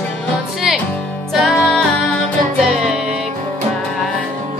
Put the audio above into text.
Time to take a ride.